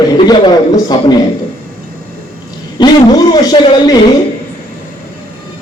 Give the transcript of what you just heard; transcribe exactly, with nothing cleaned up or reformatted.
ಹೆಡ್ಗೇವಾರದಿಂದ ಸ್ಥಾಪನೆಯಾಯಿತು. ಈ ನೂರು ವರ್ಷಗಳಲ್ಲಿ.